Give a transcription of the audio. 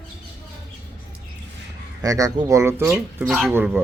হ্যাঁ কাকু বলো তো, তুমি কি বলবো?